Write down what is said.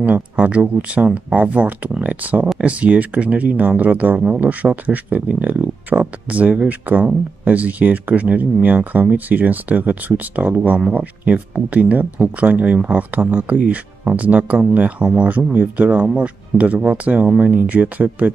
հաջողության ավարտ ունեցավ, այս երկրներին անդրադառնալը շատ հեշտ է լինելու։ Շատ ձևեր կան այս երկրներին միանգամից իրենց տեղը ցույց տալու համար, եւ Պուտինը Ուկրաինայում հաղթանակը իր անձնականն է համարում եւ դրա համար դրված է ամեն ինչ, եթե պետք։